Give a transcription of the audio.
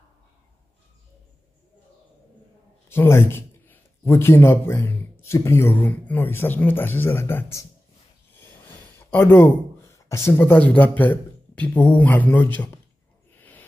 It's not like waking up and sweeping your room. No, it's not as easy like that. Although I sympathize with that people who have no job.